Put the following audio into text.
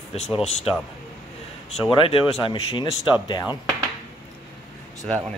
This little stub. So what I do is I machine the stub down so that when